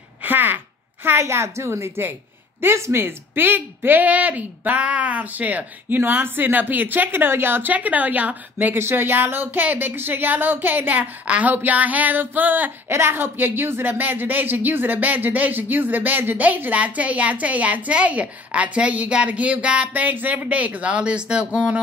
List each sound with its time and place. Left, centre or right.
0.2 s a sound: right
1.2 s a woman's voice: right
7.7 s speech: right
8.7 s speech: right
12.8 s speech: right; by 21.5 s centre